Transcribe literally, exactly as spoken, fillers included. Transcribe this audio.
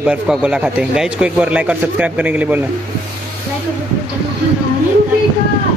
बर्फ का गोला खाते हैं। गाइस को एक बार लाइक और सब्सक्राइब करने के लिए बोलना।